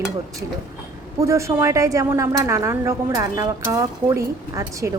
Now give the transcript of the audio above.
হচ্ছিল। পুজোর সময়টায় যেমন আমরা নানান রকম রান্না খাওয়া করি, আর সেরকম।